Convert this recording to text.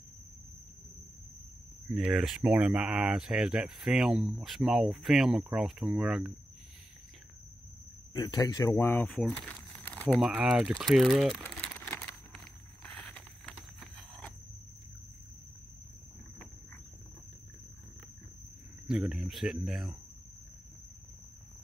Yeah, this morning my eyes has that film, a small film across them where it takes it a while for my eyes to clear up. Look at him sitting down.